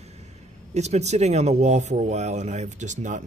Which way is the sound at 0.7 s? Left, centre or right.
Right.